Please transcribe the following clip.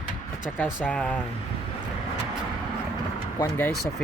At saka sa kwan guys, sa